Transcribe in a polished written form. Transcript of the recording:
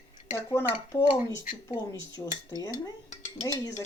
Як вона повністю остигне, ми її